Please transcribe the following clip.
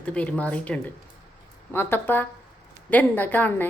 പെരുമാറിയിട്ടുണ്ട്. മാത്തപ്പ, ഇതെന്താ കാണണേ?